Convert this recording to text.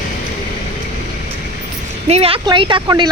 ನೀವು ಯಾಕೆ ಲೈಟ್ ಹಾಕ್ಕೊಂಡಿಲ್ಲ?